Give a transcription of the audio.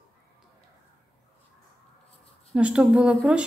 Но чтобы было проще,